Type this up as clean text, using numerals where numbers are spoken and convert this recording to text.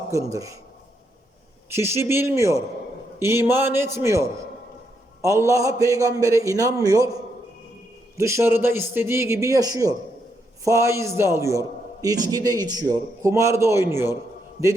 Hakkındır. Kişi bilmiyor, iman etmiyor, Allah'a peygambere inanmıyor, dışarıda istediği gibi yaşıyor. Faiz de alıyor, içki de içiyor, kumar da oynuyor.